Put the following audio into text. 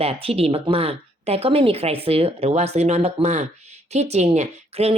แบบที่ดีมากๆ แต่ก็ไม่มีใครซื้อหรือว่าซื้อน้อยมากๆ ที่จริงเนี่ยเครื่อง